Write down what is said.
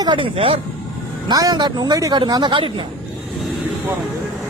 காட்டுங்க சார். நான் ஏன் காட்டணும்? உங்க ஐடியா காட்டுங்க. நான் தான் காட்டிட்டேன்.